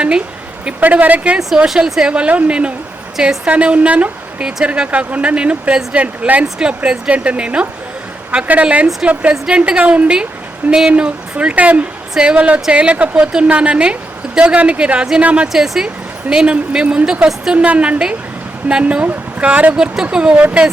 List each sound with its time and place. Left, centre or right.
0.8 s a woman's voice: right
1.5 s speech: centre; by 6.4 s right
6.4 s speech: centre
10.9 s speech: right
15.2 s speech: right
15.5 s speech: centre; by 19.7 s right
19.7 s speech: centre